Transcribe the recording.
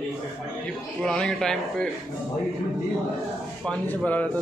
ये पुराने के टाइम पे पानी से भरा रहता।